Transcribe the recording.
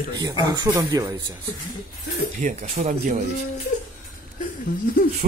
Генка, ну что там делается? Генка, что там делаешь? Что?